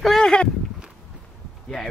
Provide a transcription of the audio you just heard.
Come here. Yeah,